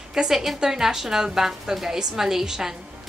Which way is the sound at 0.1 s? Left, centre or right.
Centre.